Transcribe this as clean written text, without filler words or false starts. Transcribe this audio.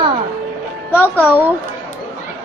Go, go.